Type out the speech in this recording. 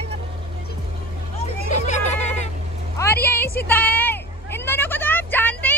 और ये इशिता है। इन दोनों को तो आप जानते ही।